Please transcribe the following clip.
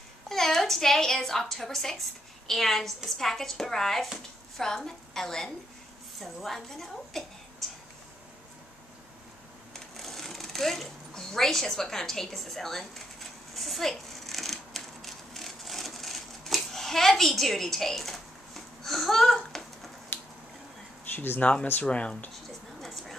Hello, today is October 6th, and this package arrived from Ellen, so I'm going to open it. Good gracious, what kind of tape is this, Ellen? This is like heavy duty tape. She does not mess around. She does not mess around.